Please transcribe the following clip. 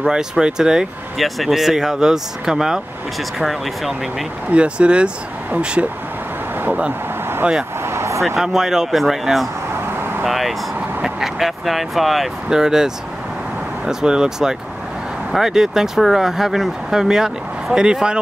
Rice spray today. Yes, I did. We'll see how those come out. Which is currently filming me. Yes, it is. Oh shit. Hold on. Oh yeah. Freaking I'm wide open right now. Nice. F95. There it is. That's what it looks like. All right, dude. Thanks for having me out. Any final